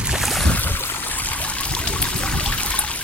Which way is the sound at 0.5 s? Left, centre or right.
Left.